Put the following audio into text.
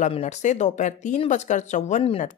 से दोपहर 3:54।